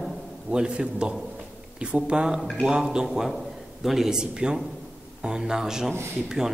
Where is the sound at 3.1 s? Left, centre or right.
Centre.